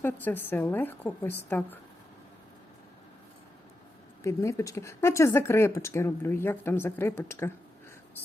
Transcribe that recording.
Це все легко, ось так. Під ниточки, наче закрипочки роблю. Як там закрипочка?